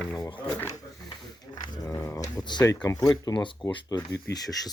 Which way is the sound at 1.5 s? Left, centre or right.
Left.